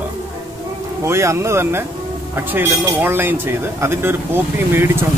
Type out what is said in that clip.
പോയി അന്ന് തന്നെ അക്ഷയയിൽ നിന്ന് ഓൺലൈൻ ചെയ്ത് അതിന്റെ ഒരു കോപ്പി മേടിച്ചുകൊണ്ട്.